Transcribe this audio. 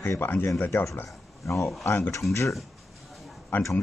可以把按键再调出来，然后按个重置，按重。